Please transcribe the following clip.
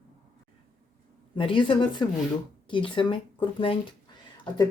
Нарізала цибулю кільцями крупненькими. А тепер